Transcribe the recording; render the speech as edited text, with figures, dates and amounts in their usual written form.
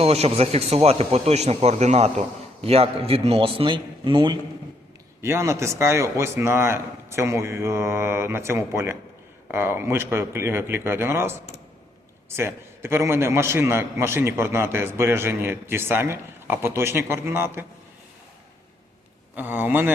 Того, щоб зафіксувати поточну координату як відносний 0, я натискаю ось на цьому полі. Мишкою клікаю один раз. Все. Тепер у мене машинні координати збережені ті самі, а поточні координати у мене.